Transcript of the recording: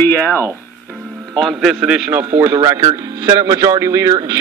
On this edition of For the Record, Senate Majority Leader